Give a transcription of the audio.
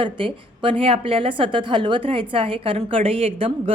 करते, पण हे आपल्याला सतत हलवत राहायचं आहे, कारण कढई एकदम.